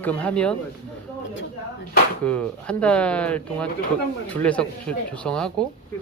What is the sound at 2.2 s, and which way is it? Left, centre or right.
Speech, centre.